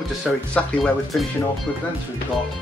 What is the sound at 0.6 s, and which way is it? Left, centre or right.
Speech, centre.